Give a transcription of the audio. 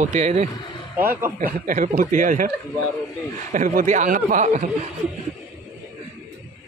Putih aja deh. Air putih aja. Air putih anget, Pak.